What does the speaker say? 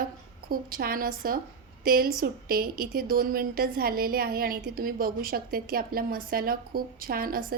खूप छान असं तेल सुटते. इथे 2 मिनटं झालेले आहे आणि इथे तुम्ही बघू शकता की आपला मसाला खूप छान असं.